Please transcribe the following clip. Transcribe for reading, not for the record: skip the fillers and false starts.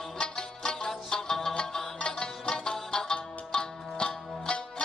(no speech)